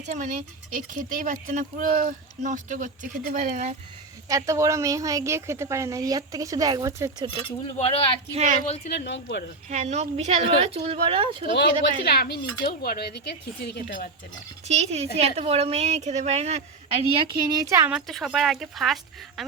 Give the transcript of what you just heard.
মানে এ খেতেই পারছে না, পুরো নষ্ট করছে, খেতে পারে না। এত বড় মেয়ে হয়ে গিয়ে খেতে পারে না। রিয়ার থেকে শুধু এক বছর ছোট। চুল বড় আর কি বড় বলছিল, নখ বড়। হ্যাঁ, নখ বিশাল বড়, চুল বড়, শুধু খেতে পারে ও বলছিল না। আমি নিজেও বড়, এদিকে খিচুড়ি খেতে পারছে না। ছি ছি ছি, এত বড় মেয়ে খেতে পারে না। আর রিয়া খেয়ে নিয়েছে, আমার তো সবার আগে ফার্স্ট। আমি।